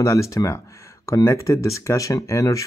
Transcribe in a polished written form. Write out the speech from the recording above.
على الاستماع: connected, discussion, energy.